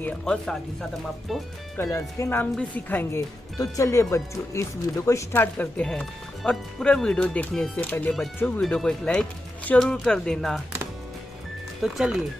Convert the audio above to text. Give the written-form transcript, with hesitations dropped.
और साथ ही साथ हम आपको कलर्स के नाम भी सिखाएंगे। तो चलिए बच्चों, इस वीडियो को स्टार्ट करते हैं। और पूरा वीडियो देखने से पहले बच्चों, वीडियो को एक लाइक जरूर कर देना। तो चलिए।